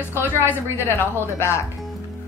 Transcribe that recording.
Just close your eyes and breathe it in. I'll hold it back.